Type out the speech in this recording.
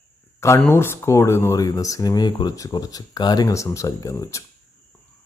Kannur squad എന്ന് പറയുന്ന സിനിമയെക്കുറിച്ച് കുറച്ച് കാര്യങ്ങൾ സംസാരിക്കാമെന്ന് വെച്ചു.